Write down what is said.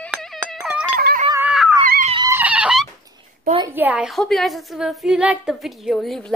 But yeah, I hope you guys liked the video. If you liked the video, leave a